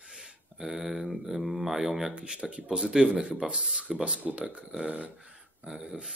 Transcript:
mają jakiś taki pozytywny chyba skutek.